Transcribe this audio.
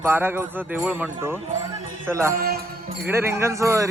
बारागावचं देऊळ म्हणतो. चला, इकडे रिंगण.